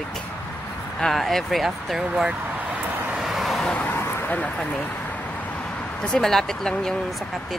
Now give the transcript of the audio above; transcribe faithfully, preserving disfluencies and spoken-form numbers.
Uh, every after work, mag, ano kami. Kasi malapit lang yung sa kapatid.